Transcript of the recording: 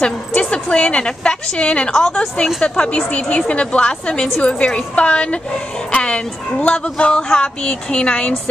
Some discipline and affection and all those things that puppies need. He's going to blossom into a very fun and lovable, happy canine.